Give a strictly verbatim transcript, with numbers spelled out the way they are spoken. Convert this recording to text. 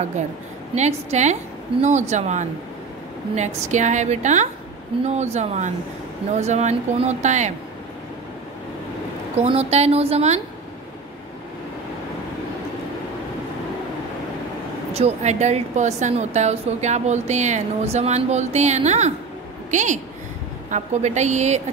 Next है नौजवान। Next क्या है बेटा? नौजवान। नौजवान कौन होता है? कौन होता है नौजवान? जो एडल्ट पर्सन होता है उसको क्या बोलते हैं? नौजवान बोलते हैं ना। ओके, आपको बेटा ये।